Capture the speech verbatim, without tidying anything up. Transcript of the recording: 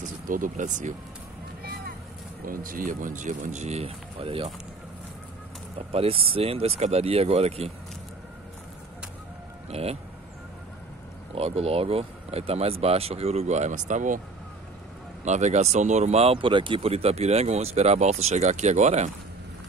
De todo o Brasil. Bom dia, bom dia, bom dia. Olha aí, ó. Tá aparecendo a escadaria agora aqui. É. Logo, logo vai estar mais baixo o Rio Uruguai, mas tá bom. Navegação normal por aqui, por Itapiranga. Vamos esperar a balsa chegar aqui agora.